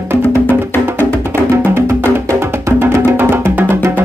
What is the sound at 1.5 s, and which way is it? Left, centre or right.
Music, right.